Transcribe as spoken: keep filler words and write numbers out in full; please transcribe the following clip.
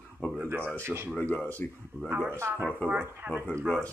Our Father, who art in heaven, hallowed.